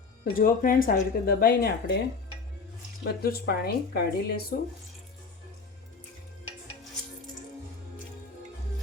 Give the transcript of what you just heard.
તો જુઓ ફ્રેન્ડ્સ, આવી રીતે દબાઈને આપણે બધું જ પાણી કાઢી લેશું.